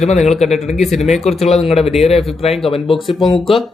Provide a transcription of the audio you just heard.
Cinema നിങ്ങൾ കണ്ടിട്ടുണ്ടെങ്കിൽ സിനിമയെക്കുറിച്ചുള്ള നിങ്ങളുടെ വിലയേറിയ അഭിപ്രായം കമന്റ് ബോക്സിൽ പങ്കുവെക്കുക.